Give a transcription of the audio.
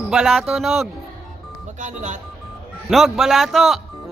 Balato, Nog. Magkano lahat? Nog, balato.